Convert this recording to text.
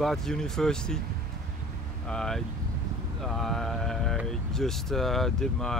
University. I just did my